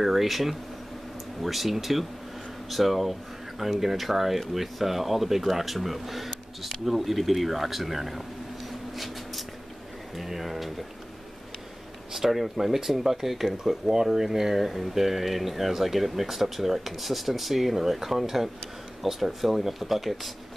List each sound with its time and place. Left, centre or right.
0.0 s speech: centre
8.9 s a sound: centre
10.1 s speech: centre
12.1 s speech: centre
13.7 s speech: centre